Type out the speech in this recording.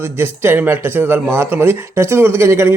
Just അതിന് മേലെ touch ചെയ്താൽ മാത്രം മതി. ടച്ച് ചെയ്ത് കൊടുത്ത് കഴിഞ്ഞാൽ.